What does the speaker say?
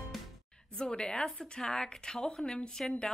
So, der erste Tag, Tauchen im Qiandao.